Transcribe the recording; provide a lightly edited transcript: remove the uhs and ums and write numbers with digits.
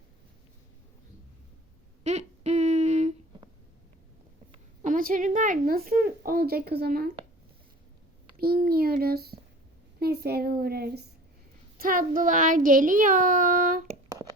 Mm-mm. Ama çocuklar nasıl olacak o zaman? Bilmiyoruz. Neyse, eve uğrarız. Tatlılar geliyor.